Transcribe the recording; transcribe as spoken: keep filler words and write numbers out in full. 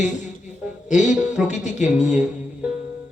এই প্রকৃতিকে নিয়ে।